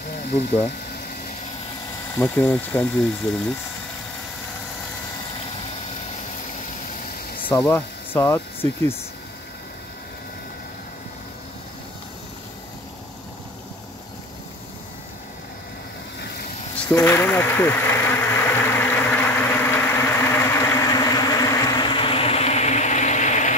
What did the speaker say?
Burada makineden çıkan cevizlerimiz. Sabah saat 8. İşte Orhan attı.